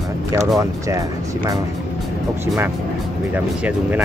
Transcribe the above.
Keo ron, chà, xi măng, ốc xi măng. Bây giờ mình sẽ dùng cái này.